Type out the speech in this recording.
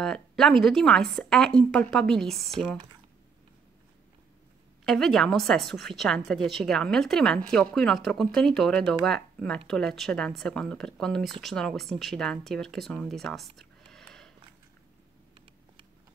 L'amido di mais è impalpabilissimo. E vediamo se è sufficiente 10 grammi, altrimenti ho qui un altro contenitore dove metto le eccedenze quando mi succedono questi incidenti, perché sono un disastro.